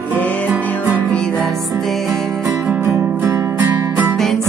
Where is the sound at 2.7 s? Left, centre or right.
Right.